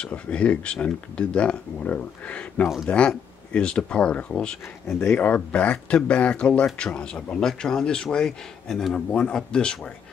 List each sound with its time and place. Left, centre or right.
0.3 s speech: left
5.2 s speech: left